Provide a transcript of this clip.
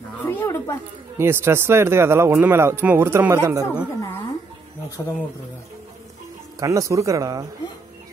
ஃப்ரீயா விடுப்பா. நீ ஸ்ட்ரெஸ்லாம் எடுத்துக்க, அதெல்லாம் ஒண்ணு மேல சும்மா உறுத்துற மாதிரி தான் இருக்கும். கண்ணை சுருக்கிறடா.